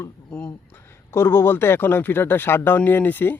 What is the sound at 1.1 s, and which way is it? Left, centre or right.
A man's voice, left.